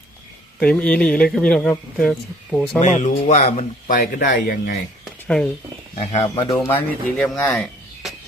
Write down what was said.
เต็มอีหลีเลยครับพี่น้องครับ แต่ปู่สามารถ ไม่รู้ว่ามันไปก็ได้ยังไง ใช่ นะครับ มาดูไหมวิธีเรียบง่าย